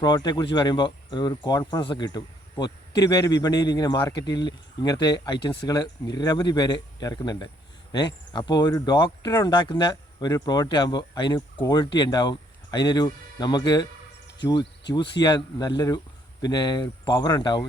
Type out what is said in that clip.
പ്രോഡക്റ്റിനെ കുറിച്ച് പറയുമ്പോൾ ഒരു കോൺഫിഡൻസ് ഒക്കെ കിട്ടും. അപ്പോൾ ഒത്തിരി പേര് വിപണിയിൽ ഇങ്ങനെ മാർക്കറ്റിൽ ഇങ്ങനത്തെ ഐറ്റംസുകൾ നിരവധി പേര് ഇറക്കുന്നുണ്ട്. അപ്പോൾ ഒരു ഡോക്ടർ ഉണ്ടാക്കുന്ന ഒരു പ്രോഡക്റ്റ് ആകുമ്പോൾ അതിന് ക്വാളിറ്റി ഉണ്ടാവും, അതിനൊരു നമുക്ക് ചൂസ് ചെയ്യാൻ നല്ലൊരു പിന്നെ പവർ ഉണ്ടാവും.